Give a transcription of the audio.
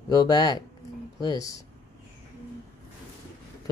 Go back, please.